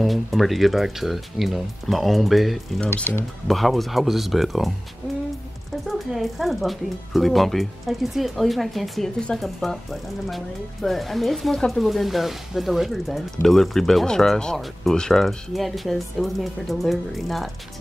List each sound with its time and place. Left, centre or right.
0.0 s speech: centre
5.9 s speech: centre
11.8 s speech: centre